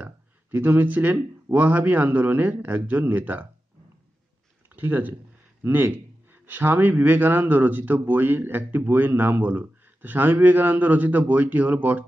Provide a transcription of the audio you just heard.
তিতুমীর ছিলেন ওয়াহাবি আন্দোলনের একজন নেতা। ঠিক আছে, নেক্সট, স্বামী বিবেকানন্দ রচিত বইয়ের একটি বইয়ের নাম বলো। তো স্বামী বিবেকানন্দ রচিত বইটি হল